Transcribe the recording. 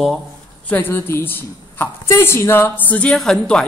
所以这是第一期。好，这一期呢时间很短。